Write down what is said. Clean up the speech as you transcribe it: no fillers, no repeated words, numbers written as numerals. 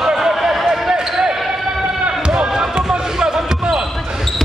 3점만 주지 마, 3점만.